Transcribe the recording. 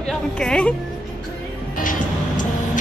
Okay.